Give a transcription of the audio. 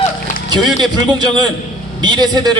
교육의 불공정은 미래 세대를